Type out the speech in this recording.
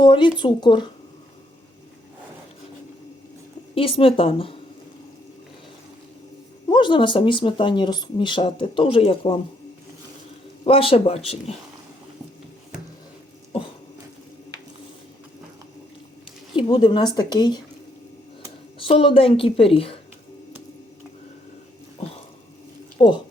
Солі, цукор і сметана. Можна на самій сметані розмішати, то вже як вам ваше бачення. О. І буде в нас такий солоденький пиріг. О. О.